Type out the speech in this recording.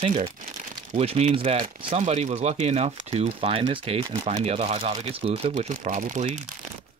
Singer, which means that somebody was lucky enough to find this case and find the other Hot Topic exclusive, which was probably